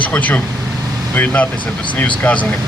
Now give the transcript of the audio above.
Хочу доєднатися до слів, сказаних.